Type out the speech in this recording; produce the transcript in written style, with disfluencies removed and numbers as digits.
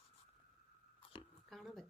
കാണാൻ പറ്റും.